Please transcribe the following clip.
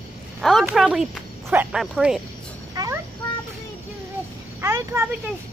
I would probably crap my pants. I would probably do this. I would probably just.